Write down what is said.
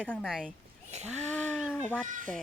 ข้างใน ว้าววัดแต่